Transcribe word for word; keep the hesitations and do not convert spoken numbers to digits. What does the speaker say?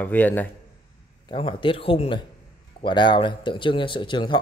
Viền này, các họa tiết khung này, quả đào này, tượng trưng cho sự trường thọ.